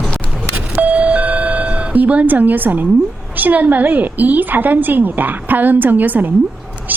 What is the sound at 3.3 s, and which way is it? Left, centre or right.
A woman's voice, right.